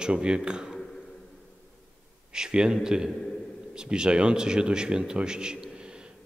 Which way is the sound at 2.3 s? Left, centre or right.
Centre.